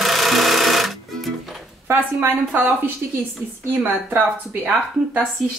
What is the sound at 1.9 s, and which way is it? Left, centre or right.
A woman's voice, right.